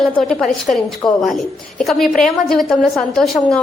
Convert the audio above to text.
తోటి పరిష్కరించుకోవాలి. ఇక మీ ప్రేమ జీవితంలో సంతోషంగా.